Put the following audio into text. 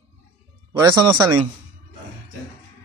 Por eso no salen.